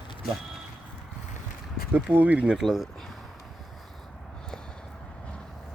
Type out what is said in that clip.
ഇത് പൂ വിരിഞ്ഞിട്ടുള്ളത്.